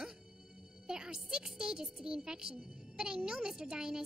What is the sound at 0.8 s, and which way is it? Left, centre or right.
A woman's voice, centre.